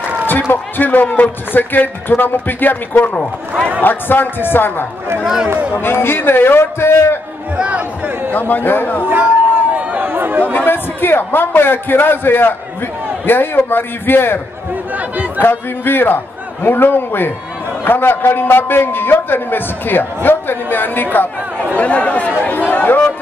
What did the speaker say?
Tshilombo Tshisekedi, tunamupigia mikono. Aksanti sana. Ingine yote nimesikia mambo ya kiraze ya hiyo mariviere Kavimvira, Mulongwe, Kalimabenge, yote nimesikia, yote nimeandika hapa, yote.